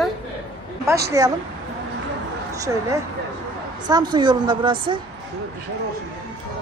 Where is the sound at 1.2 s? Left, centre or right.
Centre.